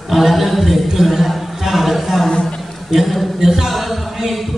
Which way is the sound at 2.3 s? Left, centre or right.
Left.